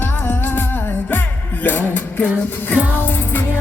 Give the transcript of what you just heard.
เลิกกับเขาเดียว